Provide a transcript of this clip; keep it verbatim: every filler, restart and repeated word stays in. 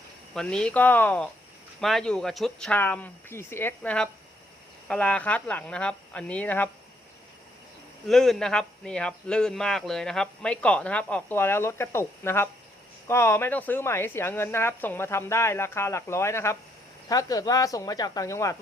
วันนี้ก็ มาอยู่กับชุดชาม พี ซี เอ็กซ์ นะครับ กะลาคลัตช์หลังนะครับ อันนี้นะครับ ลื่นนะครับนี่ครับลื่นมากเลยนะครับ ไม่เกาะนะครับ ออกตัวแล้วรถกระตุกนะครับ ก็ไม่ต้องซื้อใหม่ให้เสียเงินนะครับ ส่งมาทำได้ราคาหลักร้อยนะครับ ถ้าเกิดว่าส่งมาจากต่างจังหวัด